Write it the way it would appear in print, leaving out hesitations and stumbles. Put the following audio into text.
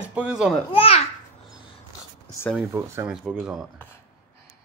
Boogers on it. Yeah. Sammy's boogers on it.